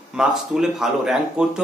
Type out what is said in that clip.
Marks তুলে ভালো rank করতে।